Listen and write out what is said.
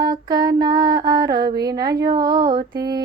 ಅಕ್ಕನ ಅರವಿನ ಜ್ಯೋತಿ.